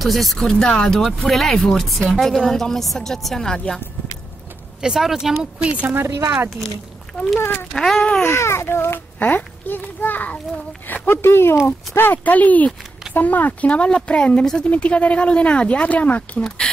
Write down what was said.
Tu sei scordato, eppure lei forse. Ti mando un messaggio a zia Nadia. Tesoro, siamo qui, siamo arrivati. Mamma, il regalo. Eh? Il regalo. Oddio, aspetta lì. Sta macchina, valla a prendere. Mi sono dimenticata il regalo di Nadia. Apri la macchina.